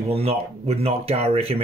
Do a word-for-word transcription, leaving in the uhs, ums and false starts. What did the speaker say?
Will not would not go recommend.